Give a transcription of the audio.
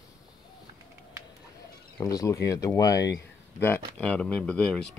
I'm just looking at the way that outer member there is